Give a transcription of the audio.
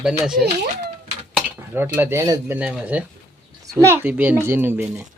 બને છે રોટલા, તેણે જ બનાવ્યા છે, સુરતી બેન, જીનુબેને.